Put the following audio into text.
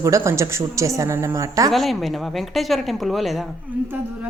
కూడా కొంచెం షూట్ చేశాను అన్నమాట. శివాలయం పోయినావా? వెంకటేశ్వర టెంపుల్ పోలేదా? అంత దూరం.